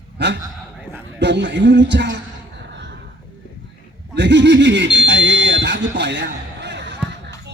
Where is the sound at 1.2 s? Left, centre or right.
Right.